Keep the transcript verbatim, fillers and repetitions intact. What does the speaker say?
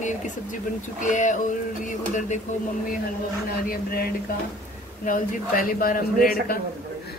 पनीर की सब्जी बन चुकी है और ये उधर देखो मम्मी हलवा बना रही है ब्रेड का। राहुल जी पहली बार हम ब्रेड का।